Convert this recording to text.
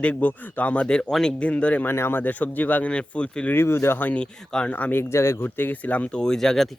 দেখবো। তো আমাদের অনেক দিন ধরে মানে আমাদের সবজি বাগানের ফুলফিল রিভিউ দেওয়া হয়নি, কারণ আমি এক জায়গায় ঘুরতে গেছিলাম, তো ওই জায়গা থেকে।